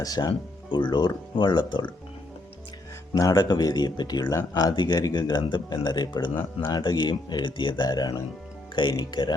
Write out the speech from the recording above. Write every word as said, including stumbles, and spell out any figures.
ആശാൻ ഉള്ളൂർ വള്ളത്തോൾ. നാടകവേദിയെപ്പറ്റിയുള്ള ആധികാരിക ഗ്രന്ഥം എന്നറിയപ്പെടുന്ന നാടകീയം എഴുതിയതാരാണ്? കൈനിക്കര.